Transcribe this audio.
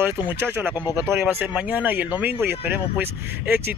Estos muchachos, la convocatoria va a ser mañana y el domingo y esperemos pues éxito.